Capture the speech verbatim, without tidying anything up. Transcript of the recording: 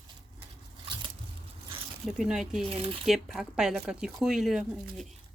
เดี๋ยวพี่น้อยจีเก็บผักไปแล้วก็จะคุยเรื่องไอ้